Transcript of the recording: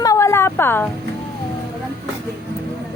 Mawala pa. Walang tubig.